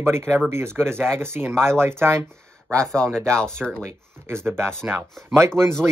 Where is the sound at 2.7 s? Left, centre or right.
Centre.